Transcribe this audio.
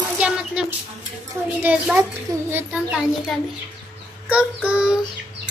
क्या मतलब थोड़ी देर बाद कर लेता हूँ पानी का भी। कुकू।